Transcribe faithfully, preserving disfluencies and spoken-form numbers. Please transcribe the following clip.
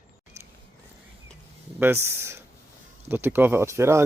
Bezdotykowe otwieranie.